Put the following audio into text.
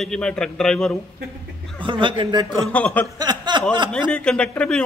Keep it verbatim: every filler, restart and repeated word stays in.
कि मैं truck driver हूँ। और मैं कंडक्टर हूँ। और, और नहीं नहीं कंडक्टर भी हूँ।